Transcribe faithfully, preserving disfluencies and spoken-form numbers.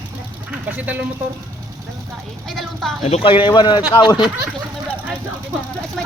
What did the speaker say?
Kasi dalawang motor. Dalawang tae. Ay, dalawang tae. Nandun kayo na iwan na tao. Kasi may may may.